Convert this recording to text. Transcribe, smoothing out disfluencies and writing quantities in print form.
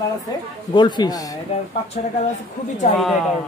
আছে গোল্ডফিশ। হ্যাঁ, এটা 5-6 টাকা আছে, খুবই চাহিদা এটা।